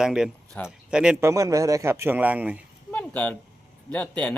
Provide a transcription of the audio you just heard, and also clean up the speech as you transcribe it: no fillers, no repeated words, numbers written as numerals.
ช่างเด่น ครับ ช่างเด่นประเมินไว้เท่าไหร่ครับ ช่วงล่างนี่ มันก็แล้วแต่